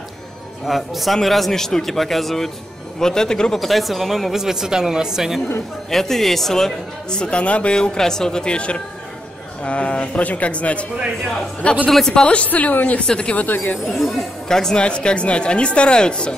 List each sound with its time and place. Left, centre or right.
0.7 s a man's voice: centre
3.5 s speech: centre
5.9 s speech: centre; by 7.7 s left
7.7 s speech: centre
11.9 s speech: centre
12.2 s speech: left
12.4 s a woman's voice: left
13.0 s speech: centre
13.3 s a woman's voice: left
13.8 s a man's voice: centre
14.8 s speech: left